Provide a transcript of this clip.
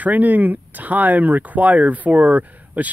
Training time required for a